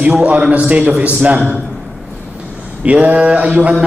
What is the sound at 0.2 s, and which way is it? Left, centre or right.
A man's voice, right.